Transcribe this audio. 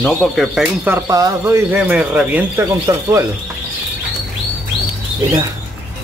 No, porque pega un zarpadazo y se me revienta contra el suelo. Mira.